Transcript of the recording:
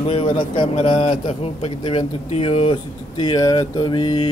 Luego a la cámara, esta para que te vean tus tíos y tu tía, Toby.